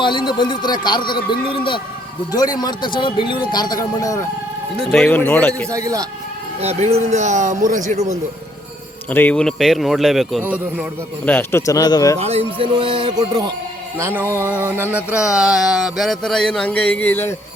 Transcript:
ಅಲ್ಲಿಂದ ಬಂದಿರ್ತಾರೆ ಕಾರ್ ತಗೊಂಡು. ಬೆಂಗಳೂರಿಂದ ಜೋಡಿ ಮಾಡಿದ ತಕ್ಷಣ ಬೆಂಗಳೂರಿಂದ ಕಾರ್ ತಗೊಂಡು ಬಂದವ್ರೆ. ಇನ್ನು ಜೋಡಿ ಅಂದ್ರೆ ಇವನ್ ನೋಡಕ್ಕೆ. ಮಾಡಿ 2 ದಿವ್ಸ ಆಗಿಲ್ಲ. ಬೆಂಗಳೂರಿಂದ ಮೂರ್ನಾಲ್ಕು ಸೀಟು ಬಂದು. ಅಂದರೆ ಇವನ್ನ ಪೇರ್ ನೋಡಲೇಬೇಕು ಅಂತ. ಹೌದು, ನೋಡ್ಬೇಕು. ಅಂದರೆ ಅಷ್ಟು ಚೆನ್ನಾಗವೆ. ಭಾಳ ಹಿಂಸೆನೂ ಕೊಟ್ಟರು. ನಾನು ನನ್ನ ಹತ್ರ ಬೇರೆ ಥರ ಏನು ಹಂಗೆ ಹಿಂಗೆ ಇಲ್ಲ.